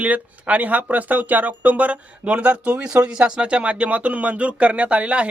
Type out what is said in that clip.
आणि हा प्रस्ताव 4 ऑक्टोबर 2024 रोजी शासनाच्या माध्यमातून मंजूर करण्यात आलेला आहे.